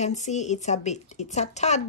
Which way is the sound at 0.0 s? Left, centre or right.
Left.